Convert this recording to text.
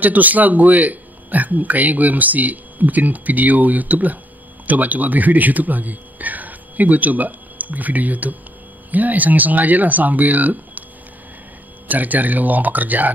Cetuslah gue, kayaknya gue mesti bikin video YouTube lah. Coba-coba bikin video YouTube lagi. Ini gue coba bikin video YouTube. Ya iseng-iseng aja lah sambil cari-cari lowongan pekerjaan.